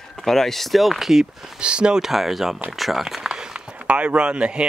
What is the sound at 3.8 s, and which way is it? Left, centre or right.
Speech, right.